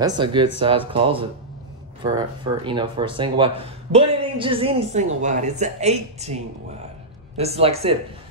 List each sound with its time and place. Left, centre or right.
0.0 s speech: centre